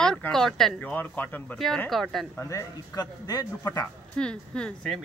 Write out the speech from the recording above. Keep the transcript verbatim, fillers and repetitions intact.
Cotton. Pure cotton ಬರುತ್ತೆ. Pure cotton. ಅಂದ್ರೆ ಇಕ್ಕತ್ತೇ ದುಪ್ಪಟ. ಹ್ಮ್ ಹ್ಮ್. Same.